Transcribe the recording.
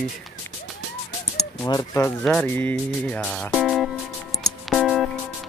Muerta jari ya.